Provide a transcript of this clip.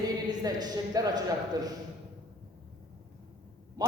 Zemininizde çiçekler açacaktır.